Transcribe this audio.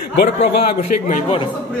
Bora provar água, chega, mãe, bora.